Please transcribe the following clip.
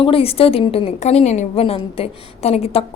కూడా ఇస్తే తింటుంది, కానీ నేను ఇవ్వను అంతే. తనకి తక్కువ.